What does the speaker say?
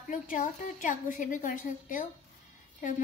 आप लोग चाहो तो चाकू से भी कर सकते हो। तो।